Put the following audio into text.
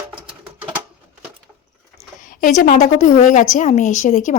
এই যে বাঁধাকপি হয়ে গেছে, আমি এসে দেখি।